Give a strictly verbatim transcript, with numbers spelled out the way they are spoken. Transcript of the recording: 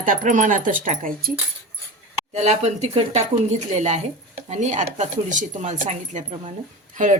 आता प्रमाणातच टाकायची. त्याला आपण तिखट टाकून घेतलेलं आहे आणि आत्ता थोडीशी तुम्हाला सांगितल्याप्रमाणे हळद.